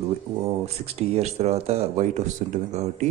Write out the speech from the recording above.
60 years తర్వాత white వస్తుంటుంది కాబట్టి.